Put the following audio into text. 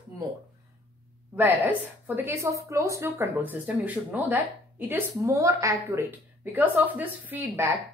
more. Whereas for the case of closed loop control system, you should know that it is more accurate. Because of this feedback,